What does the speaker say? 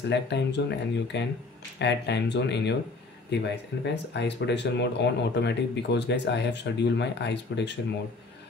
Select time zone and you can add time zone in your device. And guys, eyes protection mode on automatic, because guys I have scheduled my eyes protection mode.